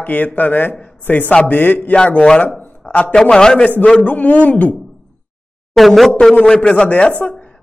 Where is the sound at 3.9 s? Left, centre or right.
Left.